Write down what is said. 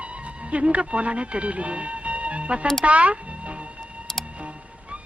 எங்க போனானே தெரியலையே. வசந்தா.